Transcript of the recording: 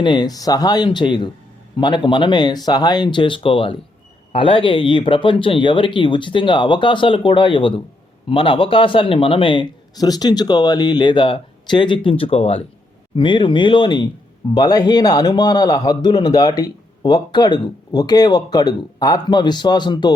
సహాయం చేయదు. మనకు మనమే సహాయం చేసుకోవాలి. అలాగే ఈ ప్రపంచం ఎవరికీ ఉచితంగా అవకాశాలు కూడా ఇవ్వదు. మన అవకాశాల్ని మనమే సృష్టించుకోవాలి లేదా చేజిక్కించుకోవాలి. మీరు మీలోని బలహీన అనుమానాల హద్దులను దాటి ఒక్కడుగు, ఒకే ఒక్కడుగు ఆత్మవిశ్వాసంతో.